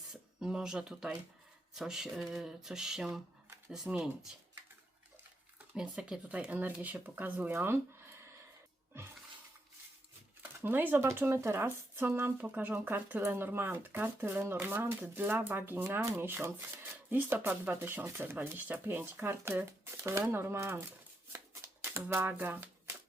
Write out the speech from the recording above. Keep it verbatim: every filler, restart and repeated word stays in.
Może tutaj coś, y, coś się zmienić. Więc takie tutaj energie się pokazują. No i zobaczymy teraz, co nam pokażą karty Lenormand. Karty Lenormand dla wagi na miesiąc listopad dwa tysiące dwudziesty piąty. Karty Lenormand. Waga.